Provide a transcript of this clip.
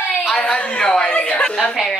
I had no idea. Okay,